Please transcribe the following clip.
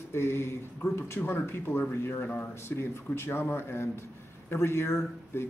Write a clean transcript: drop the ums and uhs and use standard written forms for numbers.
A group of 200 people every year in our city in Fukuchiyama, and every year they